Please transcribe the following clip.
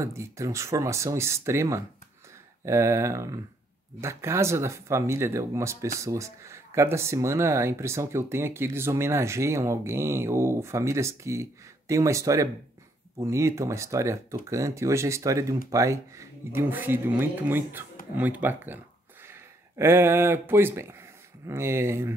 De transformação extrema da casa da família de algumas pessoas. Cada semana a impressão que eu tenho é que eles homenageiam alguém ou famílias que têm uma história bonita, uma história tocante. Hoje é a história de um pai e de um filho muito, muito, muito bacana. Pois bem,